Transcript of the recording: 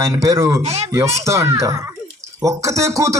ఆయన పేరు యెఫ్తా అంట. ఒక్కతే కూతురు.